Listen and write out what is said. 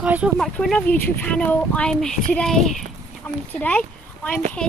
Guys, welcome back to another YouTube channel. Today I'm